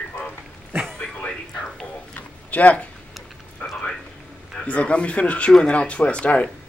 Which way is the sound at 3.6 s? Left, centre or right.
Left.